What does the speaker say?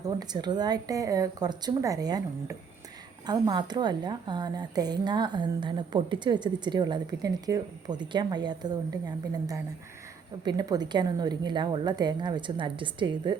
അതുകൊണ്ട് ചെറുതായിട്ട് കുറച്ചും കൂടെ അരയാനുണ്ട്. അത് മാത്രമല്ല, തേങ്ങ എന്താണ് പൊട്ടിച്ച് വെച്ചത് ഇച്ചിരി ഉള്ളത്. പിന്നെ എനിക്ക് പൊതിക്കാൻ വയ്യാത്തത് കൊണ്ട് ഞാൻ പിന്നെ എന്താണ് പിന്നെ പൊതിക്കാനൊന്നും ഒരുങ്ങില്ല. ഉള്ള തേങ്ങ വെച്ചൊന്ന് അഡ്ജസ്റ്റ് ചെയ്ത്.